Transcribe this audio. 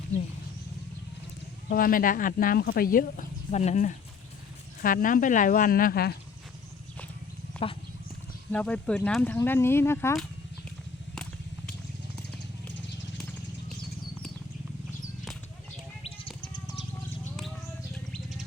นี่ เพราะว่าแม่ดาอัดน้ำเข้าไปเยอะวันนั้นนะ ขาดน้ำไปหลายวันนะคะ ไป เราไปเปิดน้ำทางด้านนี้นะคะ